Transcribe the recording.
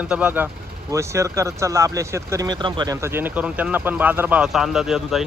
बघा व शेअर करत चला आपल्या शेतकरी मित्रांपर्यंत, जेणेकरून त्यांना पण बाजारभावाचा अंदाज येऊन जाईल.